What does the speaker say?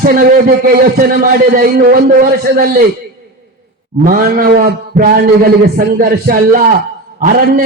ವೇದಿಕೆ ಯೋಚನೆ ಮಾಡಿದೆ. ಇನ್ನು ಒಂದು ವರ್ಷದಲ್ಲಿ ಮಾನವ ಪ್ರಾಣಿಗಳಿಗೆ ಸಂಘರ್ಷ ಅಲ್ಲ, ಅರಣ್ಯ.